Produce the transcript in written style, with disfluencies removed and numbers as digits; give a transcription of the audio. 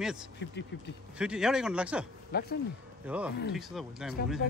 Minutes. 50-50. 50 एउटा एक घन्टा लाग्छ? लाग्छ नि। हो, ठिक छ त, भोलि त हामी घुम्ने।